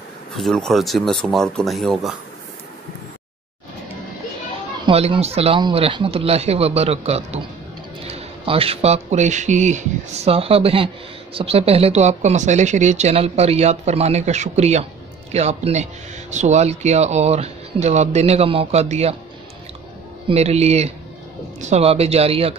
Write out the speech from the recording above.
फिजूल खर्ची में शुमार तो नहीं होगा? वालेकुम अस्सलाम वरहमतुल्लाहि वबरकातुहू। अशफाक कुरैशी साहब हैं। सबसे पहले तो आपका मसाइल शरीयत चैनल पर याद फरमाने का शुक्रिया कि आपने सवाल किया और जवाब देने का मौका दिया। मेरे लिए सवाब जारिया।